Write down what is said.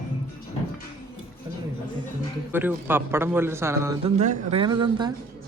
ഒരു പപ്പടം പോലൊരു സാധനം. ഇതെന്താ അറിയാൻ? ഇതെന്താ?